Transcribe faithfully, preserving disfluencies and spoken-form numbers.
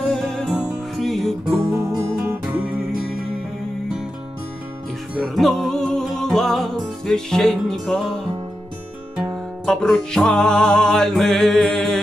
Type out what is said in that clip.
Губы и швырнула в священника обручальный.